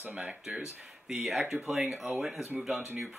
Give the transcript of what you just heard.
Some actors. The actor playing Owen has moved on to new